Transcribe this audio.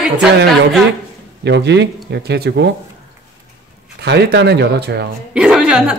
어떻게 하냐면 여기, 여기 이렇게 해주고 다리단은 열어줘요. 야, 잠시만.